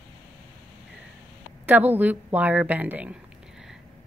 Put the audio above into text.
Double loop wire bending.